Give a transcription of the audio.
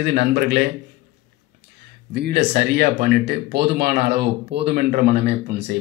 நண்பர்களே, வீடை சரியாக பண்ணிட்டு போதுமான அளவு போதுமென்ற மனமே புன்செய்.